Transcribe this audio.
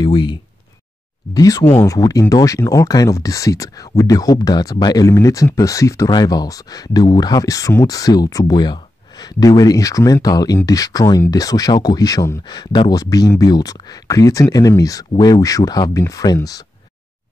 Away. These ones would indulge in all kinds of deceit with the hope that by eliminating perceived rivals, they would have a smooth sail to Buea. They were instrumental in destroying the social cohesion that was being built, creating enemies where we should have been friends.